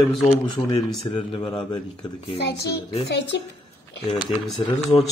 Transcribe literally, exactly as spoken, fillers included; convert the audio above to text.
Olmuş onun elbiselerini beraber yıkadık elbiseleri. Saçı, saçı. Evet, elbiseleri zor.